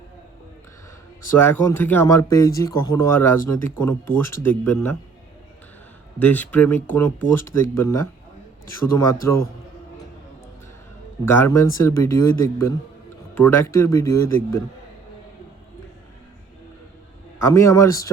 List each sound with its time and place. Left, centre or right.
1.4 s speech: centre
6.1 s speech: centre
9.2 s speech: centre
11.3 s speech: centre
17.4 s speech: centre